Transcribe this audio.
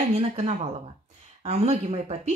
Нина Коновалова. Многие мои подписчики.